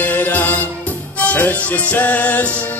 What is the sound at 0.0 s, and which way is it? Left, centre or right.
Music, left.